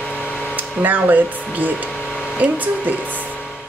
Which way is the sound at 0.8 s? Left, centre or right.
Right.